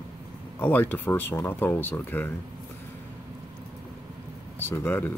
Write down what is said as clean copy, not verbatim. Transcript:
I liked the first one. I thought it was okay. So that